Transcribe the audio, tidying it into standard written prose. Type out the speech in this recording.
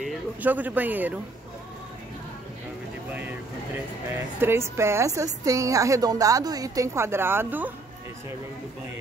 Jogo de banheiro. Jogo de banheiro com três peças. Três peças, tem arredondado e tem quadrado. Esse é o jogo do banheiro.